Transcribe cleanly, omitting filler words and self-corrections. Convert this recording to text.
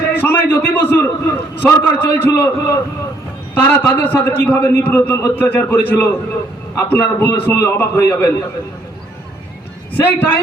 সময় জ্যোতি বসুর সরকার চলছিল, তারা তাদের সাথে কিভাবে নিপীড়ন অত্যাচার করেছিল আপনারা শুনলে অবাক হয়ে যাবেন। সেই টাইম।